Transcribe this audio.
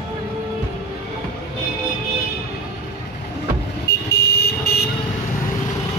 (no speech)